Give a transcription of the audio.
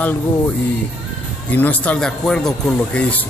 Algo y no estar de acuerdo con lo que hizo.